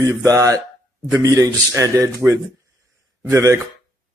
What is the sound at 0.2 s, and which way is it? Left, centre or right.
Speech, right.